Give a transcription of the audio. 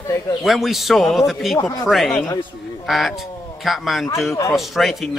When we saw the people praying at Kathmandu, prostrating.